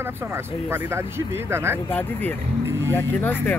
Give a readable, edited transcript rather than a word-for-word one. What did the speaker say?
Né, professor Márcio? É qualidade de vida, né? Qualidade de vida. E aqui nós temos.